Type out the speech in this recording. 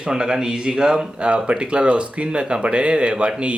ఉండగానే ఈజీగా particular screen మీద కనపడే వాటిని.